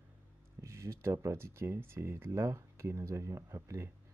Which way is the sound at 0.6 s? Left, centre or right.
Right.